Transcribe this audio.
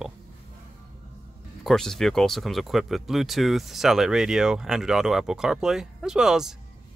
Of course, this vehicle also comes equipped with Bluetooth, satellite radio, Android Auto, Apple CarPlay, as well as